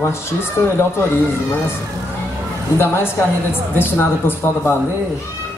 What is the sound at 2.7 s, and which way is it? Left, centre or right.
Speech, left.